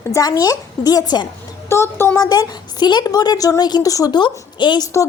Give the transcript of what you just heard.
জানিয়ে দিয়েছেন। তো তোমাদের সিলেট বোর্ডের জন্যই কিন্তু শুধু এই স্থগিত।